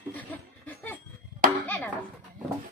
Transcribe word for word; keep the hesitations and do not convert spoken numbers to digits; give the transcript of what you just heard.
Ne na.